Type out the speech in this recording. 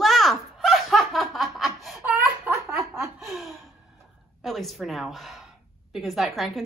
Laugh! At least for now, because that Crankin